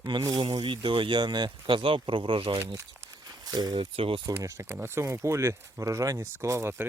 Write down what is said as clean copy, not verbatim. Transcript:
В минулому відео я не казав про врожайність цього соняшника. На цьому полі врожайність склала.